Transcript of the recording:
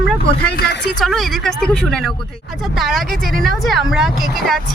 আমরা কোথায় যাচ্ছি চলো এদের কাছ থেকে শুনে নাও কোথায়। আচ্ছা, তার আগে জেনে নাও যে আমরা কে কে যাচ্ছি।